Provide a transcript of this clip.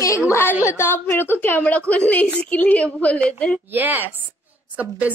एक बात बताओ, आप मेरे को कैमरा खोलने इसके लिए बोले थे? यस, इसका।